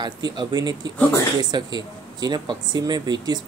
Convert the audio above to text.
भारतीय अभिनेत्री और निर्देशक है, जिन्हें पश्चिम में ब्रिटिश।